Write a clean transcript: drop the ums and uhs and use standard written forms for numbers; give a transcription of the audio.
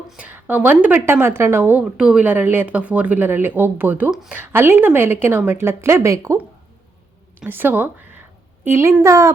ಒಂದು ಬೆಟ್ಟ ಮಾತ್ರ ನಾವು ಟೂ ವೀಲರಲ್ಲಿ ಅಥವಾ ಫೋರ್ ವೀಲರಲ್ಲಿ ಹೋಗ್ಬೋದು. ಅಲ್ಲಿಂದ ಮೇಲಕ್ಕೆ ನಾವು ಮೆಟ್ಲತ್ತಲೇಬೇಕು. ಸೊ ಇಲ್ಲಿಂದ.